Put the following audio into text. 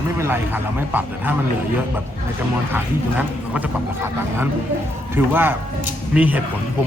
ไม่เป็นไรค่ะเราไม่ปรับแต่ถ้ามันเหลือเยอะแบบในจำนวนถาดที่ตรงนั้นเราก็จะปรับราคาตามนั้น ถือว่ามีเหตุผลผม